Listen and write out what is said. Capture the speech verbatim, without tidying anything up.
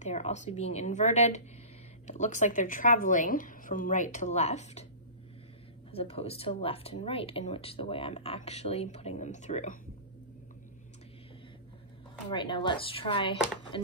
They are also being inverted. It looks like they're traveling from right to left, as opposed to left and right, in which the way I'm actually putting them through. All right, now let's try